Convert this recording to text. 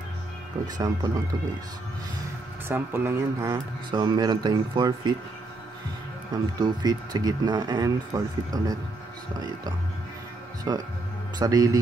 For example lang to guys. Example lang yan ha. So meron tayong 4 feet, 2 feet sa gitna, and 4 feet ulit. So ito. So sarili.